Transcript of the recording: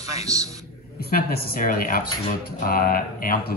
It's not necessarily absolute amplitude.